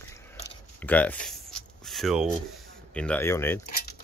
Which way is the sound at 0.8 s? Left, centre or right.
Centre.